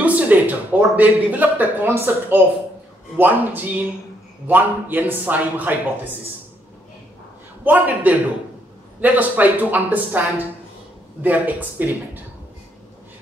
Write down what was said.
Elucidated or they developed a concept of one gene, one enzyme hypothesis. What did they do? Let us try to understand their experiment.